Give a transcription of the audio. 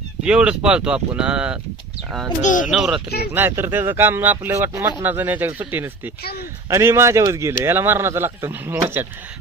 एवढंच पाळतो आपण. आणि नवरात्री नाही तर त्याचं काम आपलं मटणाचं याच्या सुट्टी नसते. आणि माझ्यावर गेलं, याला मरणाचं लागतं मोच्यात.